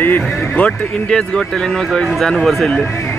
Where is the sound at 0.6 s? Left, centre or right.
Centre.